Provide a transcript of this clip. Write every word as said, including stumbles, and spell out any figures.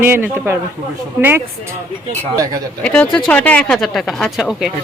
নিয়ে নিতে পারবে। নেক্সট। এক হাজার টাকা। এটা হচ্ছে ছয়টা এক হাজার টাকা। আচ্ছা, ওকে।